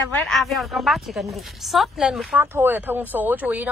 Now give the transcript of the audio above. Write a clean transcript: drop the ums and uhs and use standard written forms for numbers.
Chevrolet Aveo các bác chỉ cần search lên một phát thôi là thông số chú ý nó.